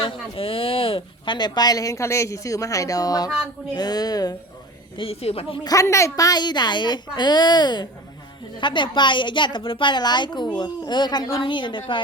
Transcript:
เออคันได้ไปแล้วเห็นเขาเล่สิซื้อมาให้ดอก เออ เดี๋ยวสิซื้อมาคันได้ไปไหนเออ คันได้ไปอาญาแต่บ่ได้ไปละหลายกูเออคันบุญมีได้ไป